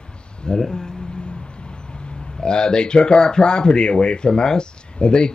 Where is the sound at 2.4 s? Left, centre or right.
Left.